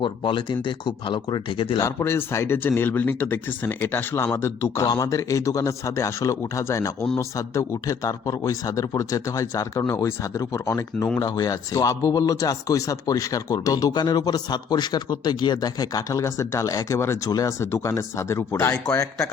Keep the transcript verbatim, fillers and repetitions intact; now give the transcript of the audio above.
Polythene দিয়ে খুব ভালো করে ঢেকে দিলাম। তারপরে এই সাইডের যে নীল বিল্ডিংটা দেখতেছেন, এটা আসলে আমাদের দোকান। তো আমাদের এই দোকানের ছাদে আসলে উঠা যায় না, অন্য ছাদে উঠে তারপর ওই ছাদের উপর যেতে হয়, যার কারণে ওই ছাদের উপর অনেক নোংরা হয়ে আছে। তো আব্বু বললো যে আজকে ওই ছাদ পরিষ্কার করবে। তো দোকানের উপরে ছাদ পরিষ্কার করতে গিয়ে দেখে কাঁঠাল গাছের ডাল একেবারে ঝুলে আছে দোকানের ছাদের উপরে। তাই কয়েকটা।